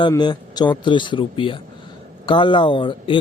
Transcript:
1034 રૂપિયા. કાલાવડ.